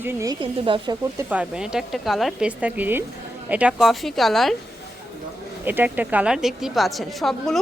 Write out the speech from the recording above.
নিয়ে কিন্তু ব্যবসা করতে পারবেন। এটা একটা কালার পেস্তা গ্রিন, এটা কফি কালার, এটা একটা কালার দেখতেই পাচ্ছেন। সবগুলো।